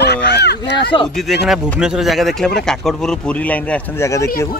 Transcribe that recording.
ଉଦିତ ଏখানে ଭୁବନେଶ୍ୱର ଜାଗା ଦେଖିଲା ପରେ କାକଟପୁର ପୁରୀ ଲାଇନରେ ଆସିଛନ୍ତି ଜାଗା ଦେଖିବାକୁ।